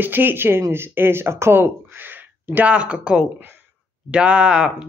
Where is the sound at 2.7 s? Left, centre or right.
Right.